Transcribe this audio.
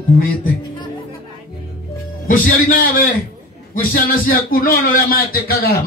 Kuĩte mũciari nawe gwĩ ciana ciaku no ũrĩa manjĩkaga.